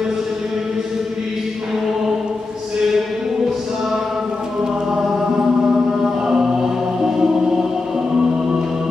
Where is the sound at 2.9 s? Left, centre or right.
Centre.